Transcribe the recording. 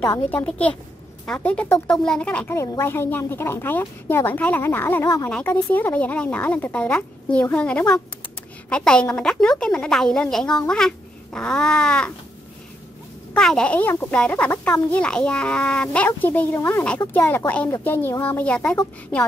Trộn vô trong cái kia. Đó, tuyết nó tung tung lên đó các bạn, có điều mình quay hơi nhanh thì các bạn thấy á, nhưng mà vẫn thấy là nó nở lên đúng không? Hồi nãy có tí xíu thôi, bây giờ nó đang nở lên từ từ đó, nhiều hơn rồi đúng không? Phải tiền mà mình rắc nước cái mình nó đầy lên vậy ngon quá ha. Đó. Có ai để ý không? Cuộc đời rất là bất công với lại bé Út Chibi luôn á. Hồi nãy khúc chơi là cô em được chơi nhiều hơn, bây giờ tới khúc nhồi.